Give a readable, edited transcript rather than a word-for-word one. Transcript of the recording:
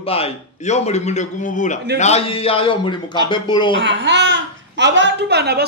Dubai ye omulimu ne gumubula, n'ayiiyayo omulimu kambe bulooka. Aha, abantu bano.